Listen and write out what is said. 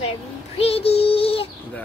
Very pretty.